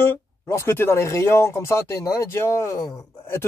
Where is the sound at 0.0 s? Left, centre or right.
Left.